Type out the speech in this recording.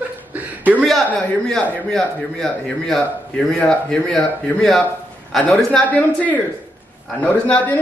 Hear me out now, hear me out, hear me out, hear me out, hear me out, hear me out, hear me out, hear me out. I know this not denim tears. I know this not denim.